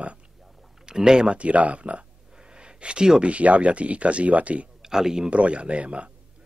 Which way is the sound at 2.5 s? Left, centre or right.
Right.